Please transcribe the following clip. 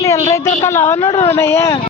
ಎಲ್ರ ಇದ್ರ ಕಲ್ಲ ಅವ ನೋಡು ನಯ್ಯ.